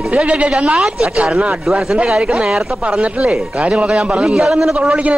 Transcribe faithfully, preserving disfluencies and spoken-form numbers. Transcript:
കാരണം അഡ്വാൻസിന്റെ കാര്യമൊക്കെ നേരത്തെ പറഞ്ഞിട്ടില്ലേ? കാര്യങ്ങളൊക്കെ ഞാൻ പറഞ്ഞു. ഇയാളെന്തിനാ തൊള്ളൊളിക്കണേ?